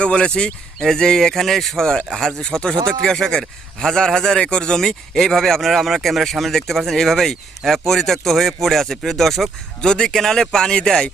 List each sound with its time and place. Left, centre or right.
0.0 s speech: left
0.8 s a man's voice: centre
9.9 s a man's voice: centre